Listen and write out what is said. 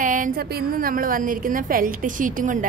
Friends, അപ്പോൾ ഇന്ന് നമ്മൾ വന്നിരിക്കുന്ന ഫെൽറ്റ് ഷീറ്റും കൊണ്ടാണ്.